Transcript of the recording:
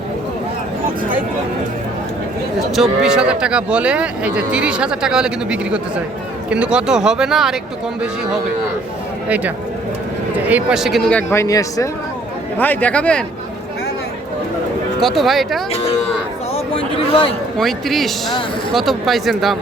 24,000 টাকা বলে, এই যে 30,000 টাকা হলে কিন্তু বিক্রি করতে চায়, কিন্তু কত হবে না, আর একটু কম বেশি হবে। এইটা এই পাশে কিন্তু এক ভাই নিয়ে আসছে। ভাই দেখাবেন কত ভাই এটা? 35 ভাই। 35। কত পাইছেন দাম?